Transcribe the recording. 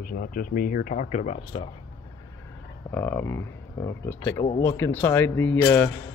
It's not just me here talking about stuff. I'll just take a little look inside the